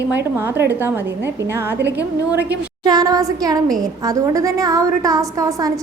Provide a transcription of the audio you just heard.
ഗെയിമായിട്ട് മാത്രം എടുത്താൽ മതിയെന്ന്. പിന്നെ ആദിലയ്ക്കും നൂറയ്ക്കും ഷാനവാസൊക്കെയാണ് മെയിൻ. അതുകൊണ്ട് തന്നെ ആ ഒരു ടാസ്ക് അവസാനിച്ച്.